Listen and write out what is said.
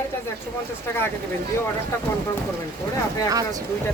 Charge 150 টাকা আগে দেবেন, দিয়ে অর্ডারটা কনফার্ম করবেন, করে আপনি একটা দুইটা।